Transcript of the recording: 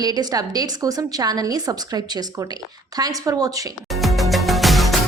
Latest updates కోసం ఛానల్ని subscribe చేసుకోండి. Thanks for watching.